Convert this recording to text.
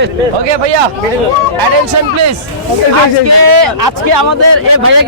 ওকে ভাইয়া, attention please. আজকে আমাদের এ ভাইয়া।